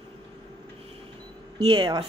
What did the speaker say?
Yeah, I